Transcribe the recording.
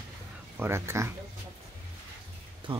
Por acá.